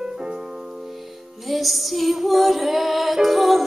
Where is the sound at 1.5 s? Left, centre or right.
Centre.